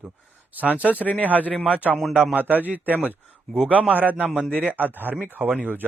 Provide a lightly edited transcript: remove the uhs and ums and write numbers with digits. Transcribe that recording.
હતું. સાંસદશ્રીની હાજરીમાં ચામુંડા માતાજી તેમજ ગોગા મહારાજના મંદિરે આ ધાર્મિક હવન યોજાયું.